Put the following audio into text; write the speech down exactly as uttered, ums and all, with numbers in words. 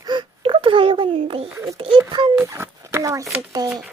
이것도 사려고 했는데 이것도 일 판 올라와 있을 때.